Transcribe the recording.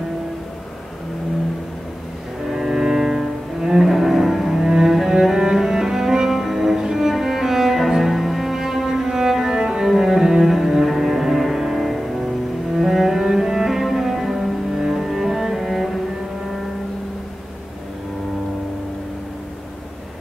(no speech)